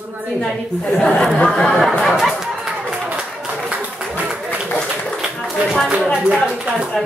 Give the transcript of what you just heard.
Puțină lipsă. Acum nu retorica asta.